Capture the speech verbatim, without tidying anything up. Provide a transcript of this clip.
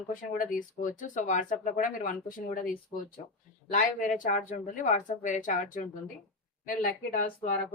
Question కూడా తీసుకోవచ్చు. So WhatsApp లో కూడా మీరు వన్ క్వశ్చన్ కూడా తీసుకోవచ్చు. లైవ్ వేరే ఛార్జ్ ఉంటుంది, వాట్సాప్ వేరే ఛార్జ్ ఉంటుంది. మీరు లక్కీ డ్రాస్ ద్వారా.